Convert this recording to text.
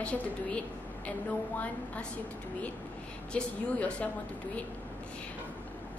To do it and no one asks you to do it, just you yourself want to do it.